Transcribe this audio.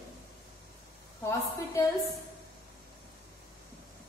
Hospitals.